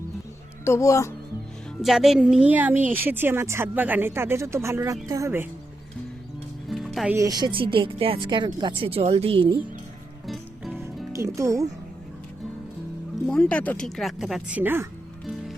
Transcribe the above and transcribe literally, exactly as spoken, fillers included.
তবুও যাদের নিয়ে আমি এসেছি আমার ছাদ বাগানে, তাদেরও তো ভালো রাখতে হবে, তাই এসেছি দেখতে। আজকে আর গাছে জল দিইনি, কিন্তু মনটা তো ঠিক রাখতে পারছি না।